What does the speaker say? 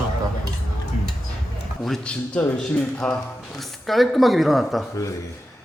우리 진짜 열심히 다 깔끔하게 밀어놨다. 그래.